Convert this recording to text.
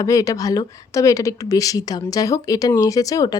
এটা ভালো, তবে এটার একটু বেশি দাম। যাই হোক, এটা নিয়ে এসেছে ওটা।